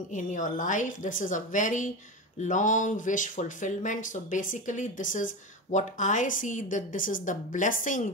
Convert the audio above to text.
In your life. This is a very long wish fulfillment. So basically this is what I see, that this is the blessing.